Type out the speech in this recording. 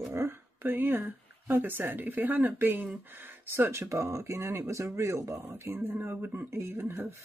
But yeah, like I said, if it hadn't been such a bargain and it was a real bargain, then I wouldn't even have